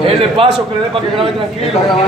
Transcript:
El espacio que le dé para que grabe tranquilo.